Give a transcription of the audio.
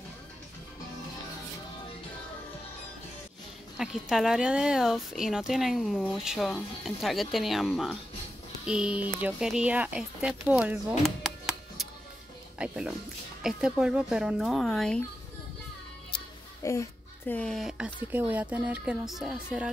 Aquí está el área de Elf y no tienen mucho. En Target tenían más. Y yo quería este polvo. Ay, perdón. Este polvo, pero no hay. Así que voy a tener que, no sé, hacer algo.